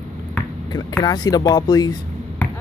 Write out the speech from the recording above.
Can I see the ball, please?